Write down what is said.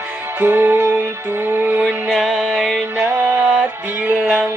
Kung tunay na di lang.